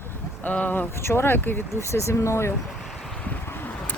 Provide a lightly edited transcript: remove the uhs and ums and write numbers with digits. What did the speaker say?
Вчора, який відбувся зі мною.